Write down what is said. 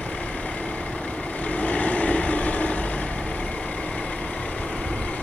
(no speech)